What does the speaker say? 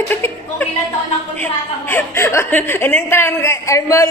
Kung ilan taon ang kontrata mo. Inang tanan ay.